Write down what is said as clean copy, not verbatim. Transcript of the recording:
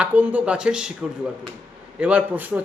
আকন্দ গাছের শিকড় জোগাড় করুন। এবার প্রশ্ন।